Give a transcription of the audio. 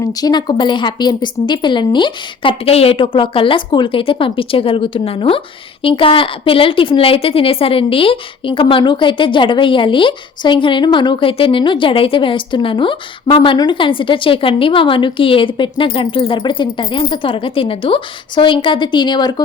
నుంచి నాకు భలే హ్యాపీ అనిపిస్తుంది. పిల్లల్ని కరెక్ట్గా 8 o'clock కల్లా స్కూల్కి అయితే పంపించగలుగుతున్నాను. ఇంకా పిల్లలు టిఫిన్లు అయితే తినేసారండి. ఇంకా మనుకైతే జడ వేయాలి. సో ఇంకా నేను మనుకైతే జడ అయితే వేస్తున్నాను. మా మనుని కన్సిడర్ చేయకండి, మా మనుకి ఏది పెట్టినా గంటల తరబడి తింటుంది, అంత త్వరగా తినదు. సో ఇంకా అది తినే వరకు.